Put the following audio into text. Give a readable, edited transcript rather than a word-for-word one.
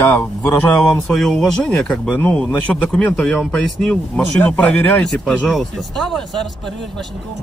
Я выражаю вам свое уважение, как бы, ну, насчет документов я вам пояснил, машину проверяйте, пожалуйста. Підстава зараз перевірити ваші документи.